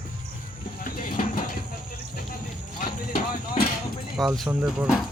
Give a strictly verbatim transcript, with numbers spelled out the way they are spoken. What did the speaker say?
পাল সন্ধ্যের পর।